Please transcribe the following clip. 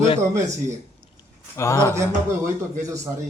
તો અમે છીએ. તમારા ધ્યાનમાં કોઈ હોય તો કહેજો સારી.